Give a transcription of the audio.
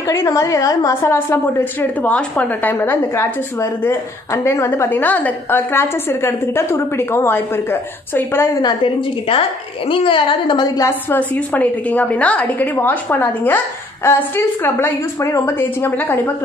அடிக்கடி இந்த மாதிரி ஏதாவது மசாலாஸ்லாம் போட்டு வச்சுட்டு எடுத்து வாஷ் பண்ணுற டைமில் தான் இந்த கிராச்சஸ் வருது. அண்ட் then வந்து பார்த்தீங்கன்னா அந்த கிராச்சஸ் இருக்க இடத்துக்கிட்ட துருப்பிடிக்கவும் வாய்ப்பு இருக்குது. ஸோ இப்போ தான் இது நான் தெரிஞ்சுக்கிட்டேன். நீங்கள் யாராவது இந்த மாதிரி class use பண்ணிட்டு இருக்கீங்க அப்படின்னா அடிக்கடி வாஷ் பண்ணாதீங்க. ஸ்டீல் ஸ்க்ரப்லாம் யூஸ் பண்ணி ரொம்ப தேய்ச்சிங்க அப்படின்னா கண்டிப்பாக.